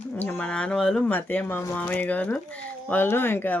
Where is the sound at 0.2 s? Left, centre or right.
Left; by 1.0 s centre.